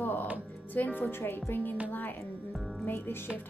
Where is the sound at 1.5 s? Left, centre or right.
Left.